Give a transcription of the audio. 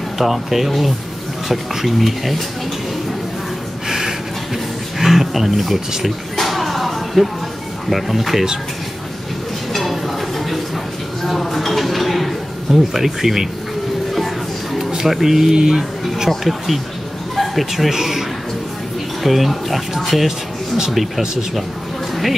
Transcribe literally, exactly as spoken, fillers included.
Dark ale, looks like a creamy head. And I'm gonna go to sleep. Yep, back on the case. Oh, very creamy. Slightly chocolatey, bitterish, burnt aftertaste. That's a B plus as well. Hey.